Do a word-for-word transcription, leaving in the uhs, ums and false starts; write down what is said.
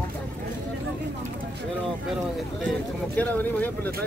Pero, pero, este, como quiera venimos siempre, le.